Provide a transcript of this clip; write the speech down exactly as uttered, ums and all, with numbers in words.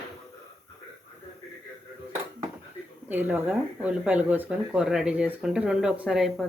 ఈలోగా ఉల్లిపాయలు కోసుకొని కూర రెడీ చేసుకుంటే రెండు ఒకసారి అయిపోతుంది.